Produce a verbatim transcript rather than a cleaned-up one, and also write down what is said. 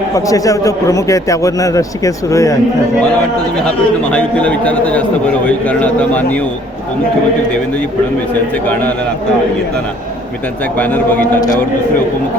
पक्षाचा जो प्रमुख आहे त्यावरनं रस्सीखेच सुरू आहे. मला वाटतं तुम्ही हा प्रश्न महायुतीला विचारला तर जास्त बरं होईल, कारण आता माननीय उपमुख्यमंत्री देवेंद्रजी फडणवीस यांचे गाणं आलं आता येताना मी त्यांचा एक बॅनर बघितला, त्यावर दुसरे उपमुख्य.